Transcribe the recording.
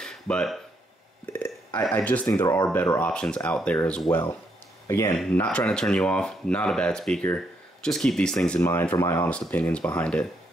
But I just think there are better options out there as well. Again, not trying to turn you off, not a bad speaker. Just keep these things in mind for my honest opinions behind it.